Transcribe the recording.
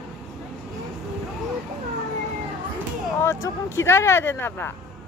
조금 기다려야 되나 봐.